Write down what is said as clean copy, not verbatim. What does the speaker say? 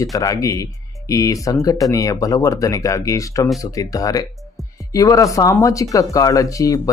ಈ ಸಂಘಟನೆಯ ಬಲವರ್ಧನೆಗಾಗಿ ಶ್ರಮಿಸುತ್ತಿದ್ದಾರೆ. ಇವರ ಸಾಮಾಜಿಕ ಕಾಳಜಿ.